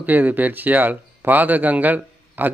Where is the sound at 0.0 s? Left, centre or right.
Right.